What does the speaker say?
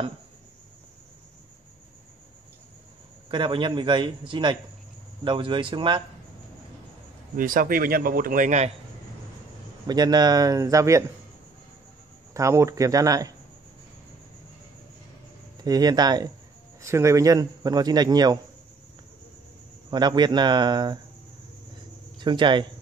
Kết hợp bệnh nhân bị gãy di lệch đầu dưới xương mác. Vì sau khi bệnh nhân bó bột được 10 ngày, bệnh nhân ra viện tháo bột kiểm tra lại thì hiện tại xương gãy bệnh nhân vẫn có di lệch nhiều, và đặc biệt là xương chày.